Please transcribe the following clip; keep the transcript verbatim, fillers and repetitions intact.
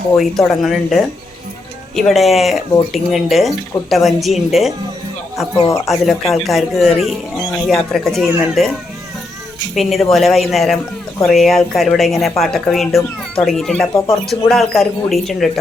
പോയി തുടങ്ങുന്നുണ്ട്. ഇവിടെ ബോട്ടിംഗ് ഉണ്ട്, കുട്ടവഞ്ചി ഉണ്ട്. അപ്പോൾ അതിലൊക്കെ ആൾക്കാർ കയറി യാത്രയൊക്കെ ചെയ്യുന്നുണ്ട്. പിന്നെ ഇതുപോലെ വൈകുന്നേരം കുറേ ആൾക്കാർ ഇവിടെ ഇങ്ങനെ പാട്ടൊക്കെ വീണ്ടും തുടങ്ങിയിട്ടുണ്ട്. അപ്പോൾ കുറച്ചും കൂടെ ആൾക്കാർ കൂടിയിട്ടുണ്ട് കേട്ടോ.